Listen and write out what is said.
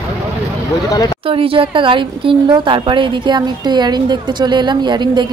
তো রিজু একটা গাড়ি কিনলো, তারপরে এদিকে আমি একটু ইয়ারিং দেখতে চলে এলাম। ইয়ারিং।